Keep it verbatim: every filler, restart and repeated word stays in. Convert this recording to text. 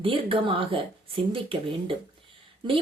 தீர்க்கமாக சிந்திக்க வேண்டும். நீ.